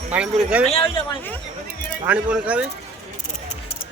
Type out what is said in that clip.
પાણીપુરી ખાવી? પાણીપુરી ખાવી?